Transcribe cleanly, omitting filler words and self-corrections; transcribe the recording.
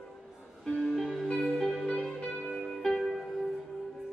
(no speech)